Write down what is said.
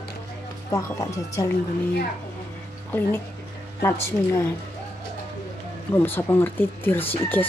Wah, aku tak jajal ning gone klinik Najmina. Gue sapa ngerti diresiki, guys.